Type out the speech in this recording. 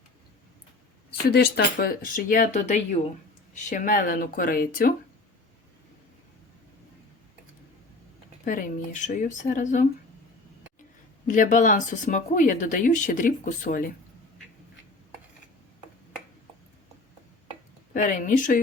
Сюди ж також я додаю ще мелену корицю. Перемішую все разом. Для балансу смаку я додаю ще дрібку солі. Перемішую.